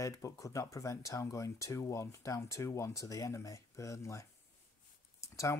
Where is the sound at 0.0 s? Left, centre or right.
Left.